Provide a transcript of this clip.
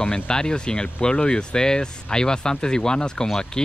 Comentarios si en el pueblo de ustedes hay bastantes iguanas como aquí.